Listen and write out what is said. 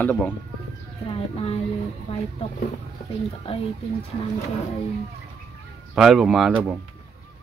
ទៅបង ក្រែដៃវាយតុកទិញកៅអីទិញឆ្នាំទិញអី ប្រហែលប្រហែលទៅបង?